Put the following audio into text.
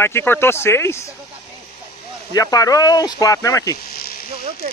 Marquinhos cortou 6 e aparou uns 4, né, Marquinhos?